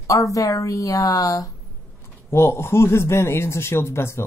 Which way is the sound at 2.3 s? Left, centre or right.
Left.